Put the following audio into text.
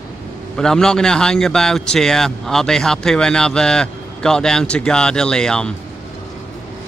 But I'm not going to hang about here. I'll be happy when I've got down to Gare de Lyon.